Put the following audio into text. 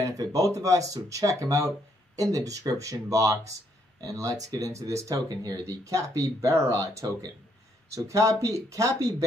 Benefit both of us, so check them out in the description box. And let's get into this token here, the Capybara token. So Capybara.